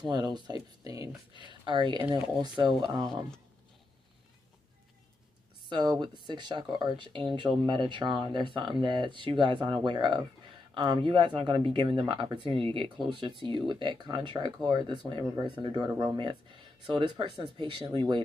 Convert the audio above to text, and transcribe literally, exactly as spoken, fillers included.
One of those type of things. All right, and then also, um, so with the sixth chakra archangel Metatron, there's something that you guys aren't aware of. Um, you guys aren't gonna be giving them an opportunity to get closer to you with that contract card. This one in reverse and the door to romance. So this person's patiently waiting.